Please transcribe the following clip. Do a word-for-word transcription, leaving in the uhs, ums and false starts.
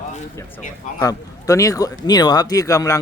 เขียดโสด ครับ ตัวนี้ก็นี่นะครับที่กำลัง